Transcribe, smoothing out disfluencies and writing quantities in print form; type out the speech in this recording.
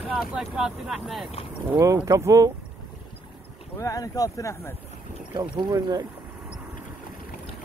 كابتن أحمد. وكفو. ويعني كابتن أحمد. كفو منك.